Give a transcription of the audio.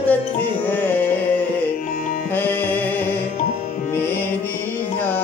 है मेरी।